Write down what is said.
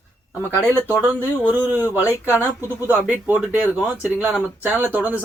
நம்ம கடையில் தொடர்ந்து ஒரு ஒரு வலைக்கான புது புது அப்டேட் போட்டுகிட்டே இருக்கோம், சரிங்களா? நம்ம சேனலை தொடர்ந்து.